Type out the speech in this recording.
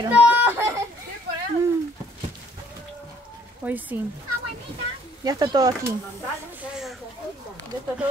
Hoy sí. Ya está todo aquí. Ya está todo.